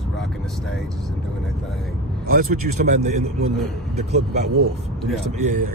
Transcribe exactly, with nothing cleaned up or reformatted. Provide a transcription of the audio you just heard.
Rocking the stages and doing their thing. Oh, that's what you was talking about in the, in the when the, the clip about Wolf. Yeah. Yeah, yeah.